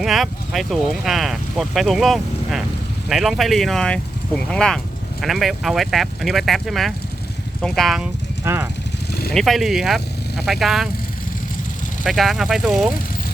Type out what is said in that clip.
นะครับไฟสูง กดไฟสูงลง ไหนลองไฟหรี่หน่อย ปุ่มข้างล่าง อันนั้นไปเอาไว้แท็บอันนี้ไว้แท็บใช่ไหม ตรงกลาง อันนี้ไฟหรี่ครับไฟกลาง ไฟกลางไฟสูง